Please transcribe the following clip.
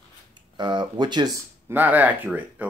Which is not accurate.